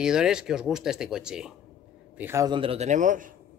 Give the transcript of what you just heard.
Seguidores, que os gusta este coche. Fijaos dónde lo tenemos.